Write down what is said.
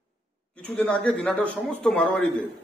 কিছুদিন আগে দিনহাটার সমস্ত মারোয়ারিদের